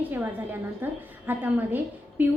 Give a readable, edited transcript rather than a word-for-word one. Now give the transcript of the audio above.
सेवा झाल्यानंतर हातामध्ये पिऊ.